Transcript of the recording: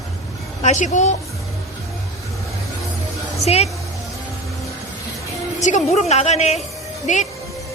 마시고. 셋. 지금 무릎 나가네. 넷.